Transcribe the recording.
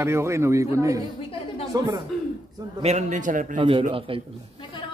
Karaoke, inuwi ko na eh. Sobra. Meron din sila. Ah, meron akay pala.